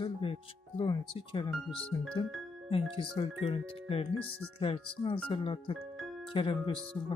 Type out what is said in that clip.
Ve yakışıklı oyuncu Kerem Bürsin'den en güzel görüntülerini sizler için hazırladık. Kerem Bürsin.